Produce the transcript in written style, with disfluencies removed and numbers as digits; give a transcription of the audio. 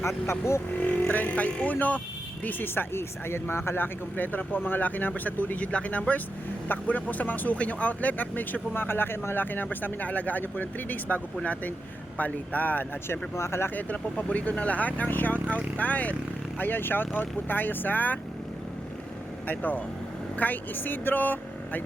At Tabuk, 31, 16. Ayan mga kalaki, kompleto na po ang mga lucky numbers sa 2-digit lucky numbers. Takbo na po sa mga suki nyong outlet at make sure po mga kalaki ang mga lucky numbers namin na alagaan nyo po ng 3 days bago po natin palitan. At syempre po mga kalaki, ito na po paborito ng lahat, ang shout out time. Ayan, shout out po tayo sa ito, kay Isidro. Ay,